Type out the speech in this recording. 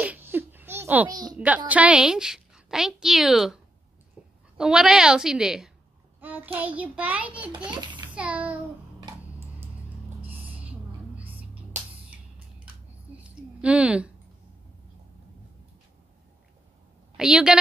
Oh, got change. Thank you. What else in there? Okay, you buy this, so hang on a second. Are you gonna